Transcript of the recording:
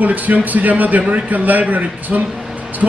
Colección que se llama The American Library, que es como